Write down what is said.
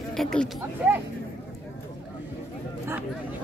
Tackle की।